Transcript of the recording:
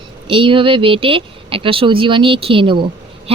এইভাবে বেটে একটা সবজি বানিয়ে খেয়ে নেবো।